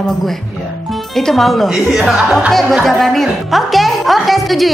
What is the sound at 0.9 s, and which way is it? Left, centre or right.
A woman's voice, centre.